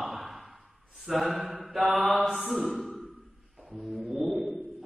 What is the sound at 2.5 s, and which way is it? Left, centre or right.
Speech, centre.